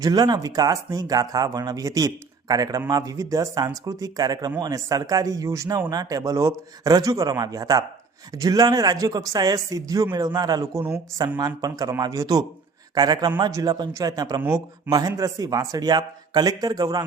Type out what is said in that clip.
જિલ્લાના વિકાસની ગાથા વર્ણવી હતી. કાર્યક્રમમાં વિવિધ સાંસ્કૃતિક કાર્યક્રમો અને સરકારી યોજનાઓના ટેબલો રજૂ કરવામાં આવ્યા હતા. જિલ્લા અને રાજ્ય કક્ષાએ સિદ્ધિઓ મેળવનારા લોકોનું સન્માન પણ કરવામાં આવ્યું હતું. કાર્યક્રમમાં જિલ્લા પંચાયતના પ્રમુખ મહેન્દ્રસિંહ વાંસડિયા, કલેક્ટર ગૌરાંગ.